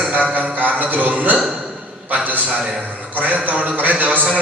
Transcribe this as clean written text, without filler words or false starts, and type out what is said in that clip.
ഉണ്ടാക്കാൻ കാരണത്തിലൊന്ന് പഞ്ചസാരയാണെന്ന്. കുറെ തവണ, കുറെ ദിവസങ്ങൾ.